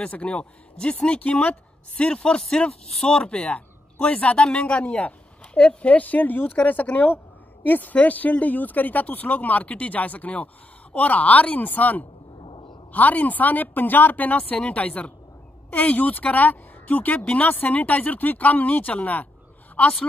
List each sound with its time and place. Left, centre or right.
0.0 s speech: left
4.5 s speech: centre
4.7 s speech: left